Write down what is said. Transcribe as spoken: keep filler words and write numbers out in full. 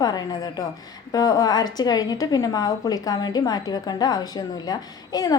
പറയണത് കേട്ടോ. ഇപ്പോൾ അരച്ച് കഴിഞ്ഞിട്ട് പിന്നെ മാവ് പുളിക്കാൻ വേണ്ടി മാറ്റി വെക്കേണ്ട ആവശ്യമൊന്നുമില്ല. ഇനി.